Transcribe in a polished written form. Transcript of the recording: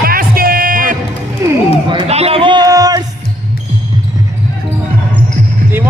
Basket! Lalawars! Team.